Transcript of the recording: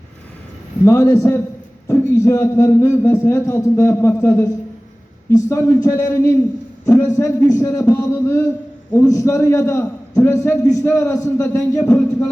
Maalesef tüm icraatlarını vesayet altında yapmaktadır. İslam ülkelerinin küresel güçlere bağlılığı oluşları ya da küresel güçler arasında denge politikaları.